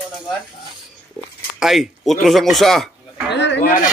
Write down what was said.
Ay, utros ang usa.